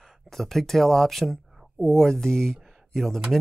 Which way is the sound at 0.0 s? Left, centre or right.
Centre.